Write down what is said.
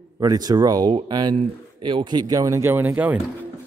Ready to roll, and it will keep going and going and going.